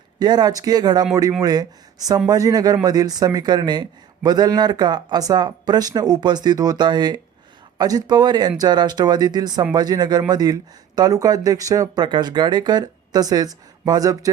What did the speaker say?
या राजकीय घडामोडीमुळे संभाजीनगरमधील समीकरणे बदलणार का, असा प्रश्न उपस्थित होत आहे. अजित पवार यांच्या राष्ट्रवादीतील संभाजीनगरमधील तालुकाध्यक्ष प्रकाश गाडेकर तसेच भाजपचे.